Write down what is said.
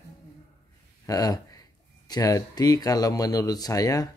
Jadi kalau menurut saya